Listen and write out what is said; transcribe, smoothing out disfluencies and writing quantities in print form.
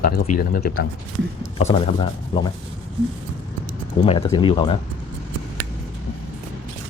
ตัดให้เขาฟรีเลยนะไม่ต้องเก็บตังค์ เอาสักหน่อยไหมครับลูกค้าลองไหม หูใหม่อาจจะเสียงดีกว่าเขานะ